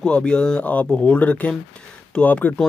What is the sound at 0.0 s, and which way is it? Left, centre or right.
Speech, centre.